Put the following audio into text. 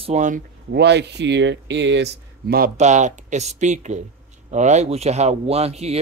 One right here is my back speaker, all right, which I have one here.